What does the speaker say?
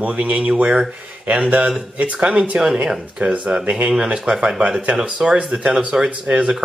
Moving anywhere, and it's coming to an end because the Hangman is clarified by the Ten of Swords. The Ten of Swords is a